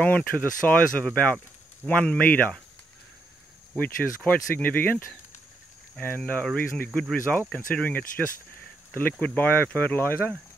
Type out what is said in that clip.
Grown to the size of about 1 meter, which is quite significant and a reasonably good result considering it's just the liquid biofertiliser.